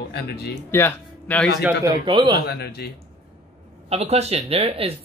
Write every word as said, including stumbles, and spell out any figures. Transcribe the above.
Energy. Yeah, now he's got the gold one. Energy. I have a question. There is.